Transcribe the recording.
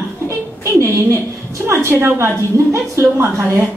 အိပ်နေရင်းနဲ့ ကျမခြေထောက်က ဒီနှစ်ဖက်စလုံးမှာခါလဲ။